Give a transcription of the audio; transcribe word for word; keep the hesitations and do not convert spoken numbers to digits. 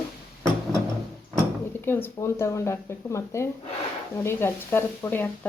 ಇದಕ್ಕೆ ಒಂದು ಸ್ಪೂನ್ ತೊಗೊಂಡು ಹಾಕಬೇಕು. ಮತ್ತು ನೋಡಿ, ಈಗ ಅಚ್ಕಾರದ ಪುಡಿ ಹಾಕ್ತಾ.